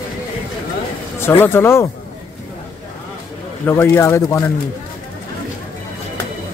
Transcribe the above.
चलो चलो, लो भाई ये आ गई दुकान इनकी।